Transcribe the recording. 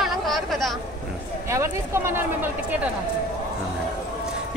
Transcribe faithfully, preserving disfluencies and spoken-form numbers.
కాదు కదా. ఎవరు తీసుకోమన్నారు మిమ్మల్ని టికెట్ అన్నా?